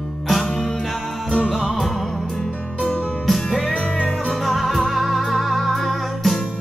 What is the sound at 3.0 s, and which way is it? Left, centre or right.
Music, right.